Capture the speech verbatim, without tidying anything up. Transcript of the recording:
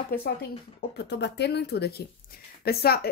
O pessoal tem... Opa, eu tô batendo em tudo aqui. Pessoal,